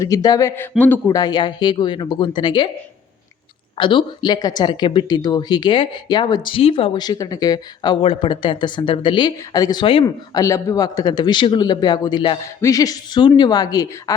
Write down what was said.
ಇದ್ದಾವೆ. ಮುಂದೆ ಕೂಡ ಹೇಗೋ ಏನೋ ಭಗವಂತನಿಗೆ ಅದು ಲೆಕ್ಕಾಚಾರಕ್ಕೆ ಬಿಟ್ಟಿದ್ದು. ಹೀಗೆ ಯಾವ ಜೀವ ವಶೀಕರಣಕ್ಕೆ ಒಳಪಡುತ್ತೆ ಅಂತ ಸಂದರ್ಭದಲ್ಲಿ ಅದಕ್ಕೆ ಸ್ವಯಂ ಲಭ್ಯವಾಗ್ತಕ್ಕಂಥ ವಿಷಯಗಳು ಲಭ್ಯ ಆಗೋದಿಲ್ಲ. ವಿಷಯ ಶೂನ್ಯವಾಗಿ.